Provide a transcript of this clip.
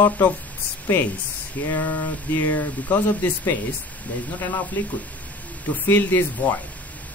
Lot of space here, there. Because of this space, there is not enough liquid to fill this void.